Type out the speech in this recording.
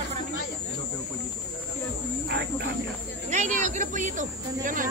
Ay, yo quiero pollito.